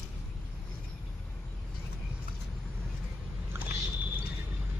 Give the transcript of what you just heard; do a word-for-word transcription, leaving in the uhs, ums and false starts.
(no speech)